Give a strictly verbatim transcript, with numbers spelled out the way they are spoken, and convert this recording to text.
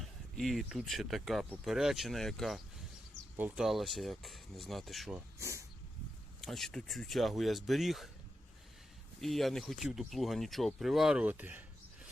І тут ще така поперечина, яка болталася, як не знати що. Значить, тут цю тягу я зберіг. І я не хотів до плуга нічого приварювати.